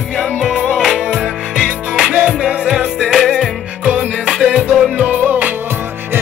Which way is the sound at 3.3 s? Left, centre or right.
Centre.